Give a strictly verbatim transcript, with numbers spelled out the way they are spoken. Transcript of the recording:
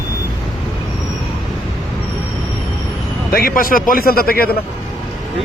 ತೆಗಿ first police ಅಂತ ತೆಗಿ ಅದನ್ನ.